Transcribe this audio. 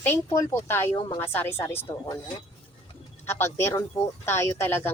Thankful po tayo mga sari-sari store owner kapag meron po tayo talagang